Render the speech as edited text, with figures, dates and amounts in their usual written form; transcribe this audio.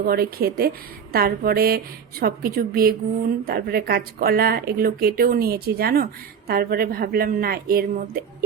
করে খেতে। তারপরে সব কিছু বেগুন, তারপরে কাঁচকলা এগুলো কেটেও নিয়েছি জানো। তারপরে ভাবলাম না, এর মধ্যে।